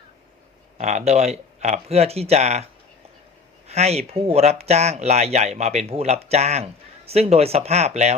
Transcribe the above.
โดยเพื่อที่จะ ให้ผู้รับจ้างรายใหญ่มาเป็นผู้รับจ้าง ซึ่งโดยสภาพแล้ว